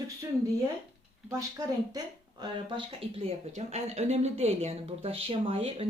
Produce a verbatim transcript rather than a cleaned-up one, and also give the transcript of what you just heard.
Gözüksün diye başka renkten başka iple yapacağım. Yani önemli değil yani burada şemayı.